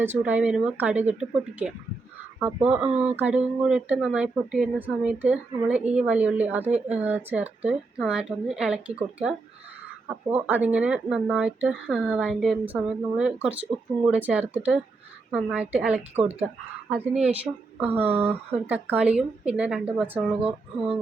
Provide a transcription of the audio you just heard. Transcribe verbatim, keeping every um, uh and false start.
ചൂടായി വരുമ്പോൾ കടുകിട്ട് പൊട്ടിക്കുക. അപ്പോൾ കടുകും കൂടി ഇട്ട് നന്നായി പൊട്ടി വരുന്ന സമയത്ത് നമ്മൾ ഈ വലിയുള്ളി അത് ചേർത്ത് നന്നായിട്ടൊന്ന് ഇളക്കി കൊടുക്കുക. അപ്പോൾ അതിങ്ങനെ നന്നായിട്ട് വഴണ്ടി വരുന്ന സമയത്ത് നമ്മൾ കുറച്ച് ഉപ്പും കൂടെ ചേർത്തിട്ട് നന്നായിട്ട് ഇളക്കി കൊടുക്കുക. അതിന് ശേഷം ഒരു തക്കാളിയും പിന്നെ രണ്ട് പച്ചമുളകും.